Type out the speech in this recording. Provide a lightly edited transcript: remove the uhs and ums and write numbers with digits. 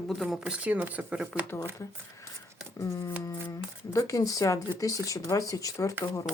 Будемо постійно це перепитувати. До кінця 2024 року.